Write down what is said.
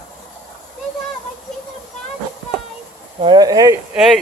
Dit daar, wat je in elkaar kijkt. Hey, hey.